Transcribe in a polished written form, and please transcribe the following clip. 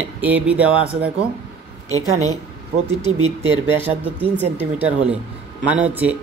A B দেওয়া আছে। দেখো, এখানে প্রতিটি বৃত্তের ব্যাসার্ধ 3 সেন্টিমিটার হলে, মানে হচ্ছে।